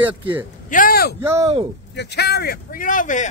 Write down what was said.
Ветки. Yo! Yo! You carry it. Bring it over here.